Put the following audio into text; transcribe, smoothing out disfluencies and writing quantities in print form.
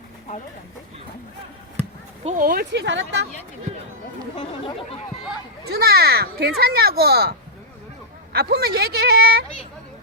보고 옳지, 잘했다. 준아, 괜찮냐고. 아프면 얘기해.